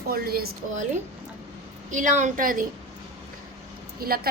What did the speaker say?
Fold చేసుకోవాలి. ఇలా ఉంటుంది. ఇలా.